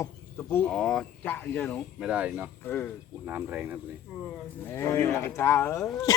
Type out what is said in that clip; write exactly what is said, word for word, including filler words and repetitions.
ตะปู อ๋อ จะใช่หนู ไม่ได้เนาะ เออ อู้น้ำแรงนะตัวนี้ นี่ไอ้ตาเอ้ย